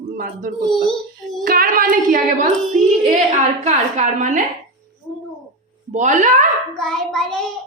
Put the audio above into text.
মারধর করতে হয়। কার মানে কি আগে বল? CAR, কার, কার মানে বলো। গায়ে।